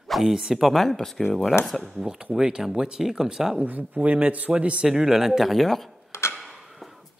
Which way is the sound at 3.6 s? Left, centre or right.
Right.